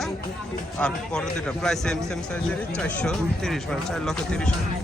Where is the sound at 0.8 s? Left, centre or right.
Centre.